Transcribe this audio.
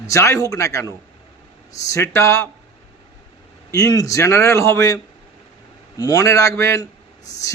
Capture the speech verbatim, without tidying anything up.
যাই হোক না কেন, সেটা ইন জেনারেল হবে। মনে রাখবেন।